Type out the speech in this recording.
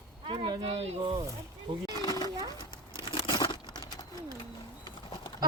젤리 아니야, 이거. 고기. 젤리야?